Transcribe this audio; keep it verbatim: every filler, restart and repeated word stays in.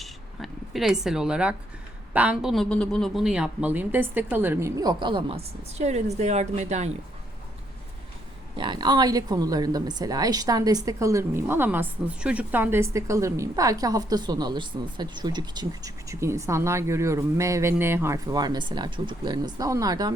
Hani bireysel olarak ben bunu bunu bunu bunu yapmalıyım. Destek alır mıyım? Yok, alamazsınız. Çevrenizde yardım eden yok. Yani aile konularında mesela eşten destek alır mıyım? Alamazsınız. Çocuktan destek alır mıyım? Belki hafta sonu alırsınız. Hadi çocuk için küçük küçük insanlar görüyorum. M ve N harfi var mesela çocuklarınızda. Onlardan